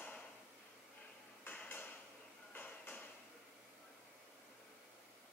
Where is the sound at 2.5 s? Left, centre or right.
Left.